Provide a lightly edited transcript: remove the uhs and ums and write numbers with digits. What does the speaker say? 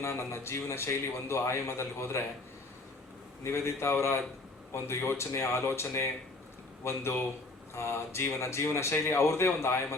ನನ್ನ ಜೀವನ ಶೈಲಿ ಒಂದು ಆಯಾಮದಲ್ಲಿ ಹೋದರೆ, ನಿವೇದಿತಾ ಅವರ ಒಂದು ಯೋಚನೆ, ಆಲೋಚನೆ, ಒಂದು ಜೀವನ ಶೈಲಿ ಅವ್ರದ್ದೇ ಒಂದು ಆಯಾಮ.